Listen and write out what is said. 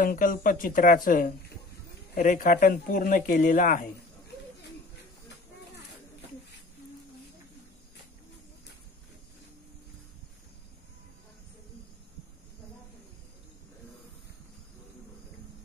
संकल्प चित्राचं रेखाटन पूर्ण केलेलं आहे.